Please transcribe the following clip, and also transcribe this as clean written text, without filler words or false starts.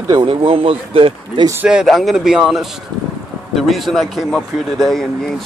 Doing it. We're almost there. They said, I'm going to be honest, the reason I came up here today and you ain't